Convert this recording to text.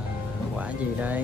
Quả gì đây?